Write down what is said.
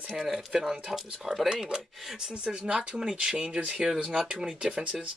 His hand and it fit on the top of his car. But anyway, since there's not too many changes here, there's not too many differences.